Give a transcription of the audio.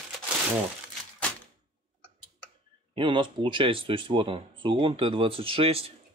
Вот. И у нас получается, то есть вот он, Сугун Т-26.